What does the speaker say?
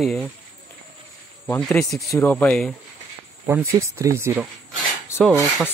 1360 by 1630. So first.